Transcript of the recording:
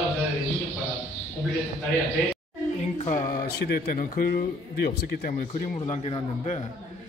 Ya desde niños para cumplir estas tareas de 잉카 시대 때는 글이 없었기 때문에 그림으로 남겨놨는데.